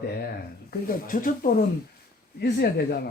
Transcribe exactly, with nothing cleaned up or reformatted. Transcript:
때. 그러니까 주춧돌은 있어야 되잖아.